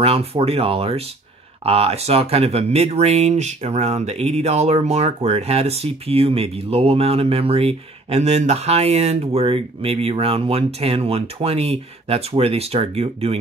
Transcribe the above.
Around $40. I saw kind of a mid-range around the $80 mark where it had a CPU, maybe low amount of memory. And then the high end where maybe around 110, 120, that's where they start doing